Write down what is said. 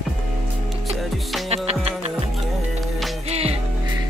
Said you single on the weekend.